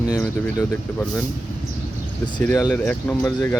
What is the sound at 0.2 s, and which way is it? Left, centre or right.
Speech, centre.